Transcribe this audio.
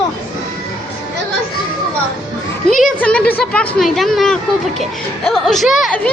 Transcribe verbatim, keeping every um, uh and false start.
Я зараз. Ні, це небезпечно, йдемо на кубики. Е, Уже він.